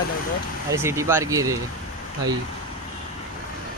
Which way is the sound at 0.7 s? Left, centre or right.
Centre.